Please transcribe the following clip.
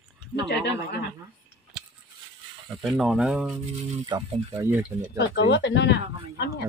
Peb noj na, cov phooj cov ywg cov niam cov txiv.